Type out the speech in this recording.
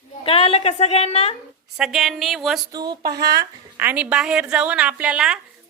कळालं का सगळ्यांना? सगळ्यांनी वस्तू पहा आणि बाहेर जाऊन आपल्याला.